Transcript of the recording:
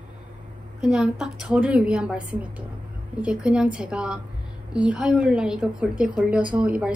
그냥 딱 저를 위한 말씀이었더라고요. 이게 그냥 제가 이 화요일날 이거 걸려서 이